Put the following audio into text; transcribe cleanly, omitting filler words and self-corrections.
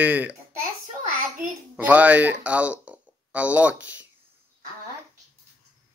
Tô até suado. Vai, Alok. Alok.